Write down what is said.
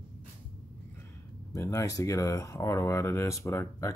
Been nice to get a auto out of this, but I